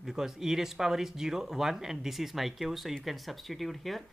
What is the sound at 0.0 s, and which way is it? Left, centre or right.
Speech, centre.